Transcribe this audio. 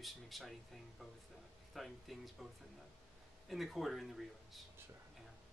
Some exciting things both in the quarter and the relays. Sure. Yeah.